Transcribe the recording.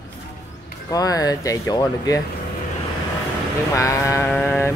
Có chạy chỗ rồi kia. Nhưng mà.